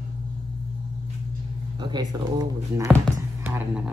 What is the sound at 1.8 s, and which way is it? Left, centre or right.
Speech, centre.